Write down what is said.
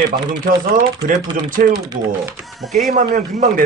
방송 켜서 그래프 좀 채우고 뭐 게임하면 금방.